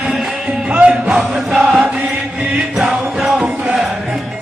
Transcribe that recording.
ममता दीदी जाऊं जाऊं।